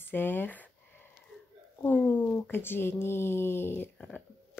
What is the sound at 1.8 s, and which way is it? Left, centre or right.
Speech, left.